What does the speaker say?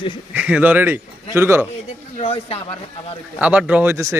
ধর, রেডি, শুরু করো। আবার ড্র হইতেছে।